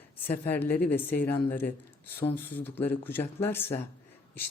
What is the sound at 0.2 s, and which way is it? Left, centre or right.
Speech, centre.